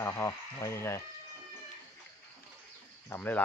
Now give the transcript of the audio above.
าวเฮาหน่วยใหญ่ๆ น้ำหลายๆ